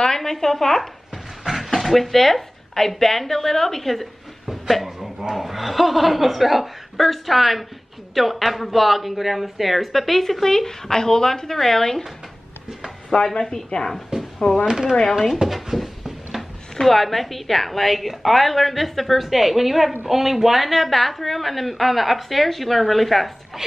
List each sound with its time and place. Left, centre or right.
0.0 s speech: centre
1.1 s a sound: centre
3.0 s a woman's voice: centre
4.5 s a sound: centre
5.3 s a woman's voice: centre
13.3 s a woman's voice: left
14.7 s speech: centre
16.8 s speech: centre